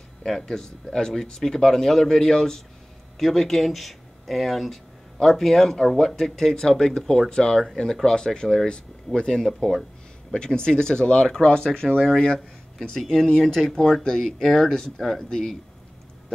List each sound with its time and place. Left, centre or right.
0.2 s speech: centre
9.5 s speech: centre
10.3 s speech: centre